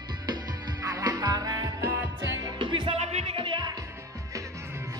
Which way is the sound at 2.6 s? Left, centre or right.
Right.